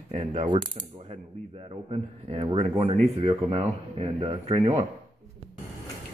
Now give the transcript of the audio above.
And we're just going to go ahead and leave that open, and we're going to go underneath the vehicle now and drain the oil.